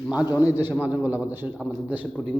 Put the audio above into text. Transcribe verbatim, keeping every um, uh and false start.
মাজন, এই দেশে মাজন বলে, আমাদের দেশে আমাদের দেশে পুডিং।